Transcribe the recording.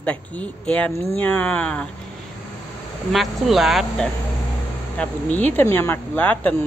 Daqui é a minha maculata. Tá bonita a minha maculata, não